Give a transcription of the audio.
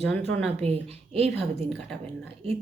যন্ত্রণা পেয়ে এইভাবে দিন কাটাবেন না।